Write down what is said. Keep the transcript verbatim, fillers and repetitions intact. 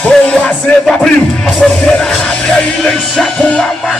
Touro Azedo abriu, a porteira abre ainda em Chapulama.